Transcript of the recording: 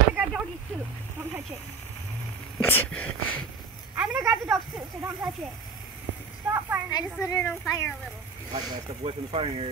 Gonna grab doggy's poop. Don't touch it. I'm gonna grab the dog's poop, so don't touch it. Stop firing. I just lit it on fire a little. All right, guys, step away from the firing area.